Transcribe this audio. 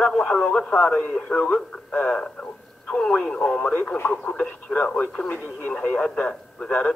Ciraaq waxaa looga saaray xoogag tun weyn oo Maraykanka ku dhex jira oo ay ka mid yihiin hay-adda wasaaradda.